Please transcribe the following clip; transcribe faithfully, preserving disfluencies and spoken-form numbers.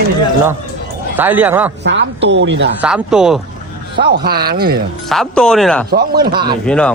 เนาะสายเลี้ยงเนาะ สามตัวนี่นะ สามตัว เศร้าหางนี่ สามตัวนี่นะ สองหมื่นห้า นี่พี่น้อง